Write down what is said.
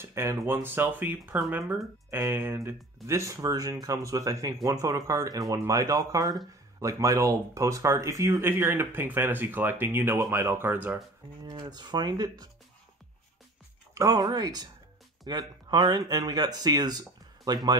And one selfie per member. And this version comes with, I think, one photo card and one MyDoll card. Like MyDoll postcard. If you're into Pink Fantasy collecting, you know what MyDoll cards are. And let's find it. All right. We got Harin and we got Sia's like My